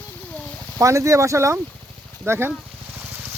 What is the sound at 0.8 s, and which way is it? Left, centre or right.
Speech, right.